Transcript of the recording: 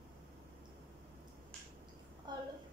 Voilà.